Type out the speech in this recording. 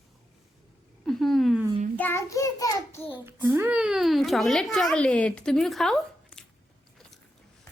হুম। Chocolate chocolate, তুমিও খাও।